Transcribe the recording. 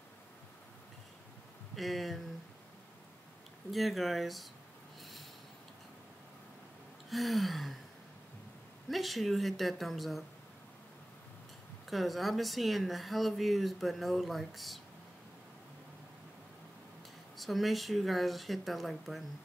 And yeah, guys. Make sure you hit that thumbs up, because I've been seeing the hella views but no likes. So make sure you guys hit that like button.